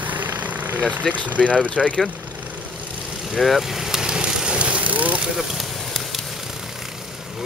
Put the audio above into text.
I think that's Dixon being overtaken. Yep. Oh, bit of...